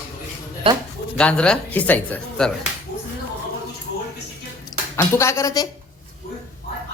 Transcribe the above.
गांजर खिसायचं. चल, आणि तू काय करत आहे?